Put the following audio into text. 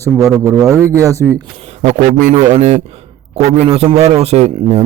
સંભારો ભરવા આવી ગયા છીએ. આ કોબીનો અને કોબીનો સંભારો છે ને.